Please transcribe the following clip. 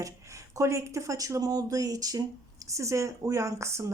Kolektif açılım olduğu için size uyan kısımlar.